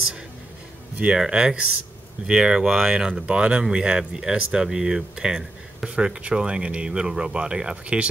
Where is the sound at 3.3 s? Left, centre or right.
Centre.